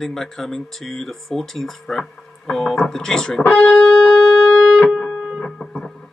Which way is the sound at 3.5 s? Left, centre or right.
Left.